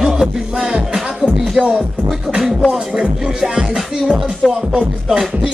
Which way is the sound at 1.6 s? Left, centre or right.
Right.